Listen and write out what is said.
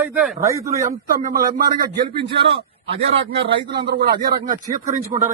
అయితే రైతులు ఎంత మిమ్మల్ని అభిమానంగా గెలిపించారో అదే రకంగా రైతులందరూ కూడా అదే రకంగా చీత్కరించుకుంటారు.